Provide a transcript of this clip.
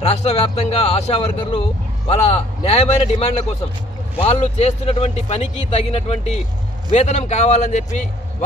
రాష్ట్ర వ్యాప్తంగా ఆశా వర్కర్లు వాళ్ళ న్యాయమైన డిమాండ్ల కోసం వాళ్ళు చేస్తున్నటువంటి పనికి తగినటువంటి వేతనం కావాలని చెప్పి.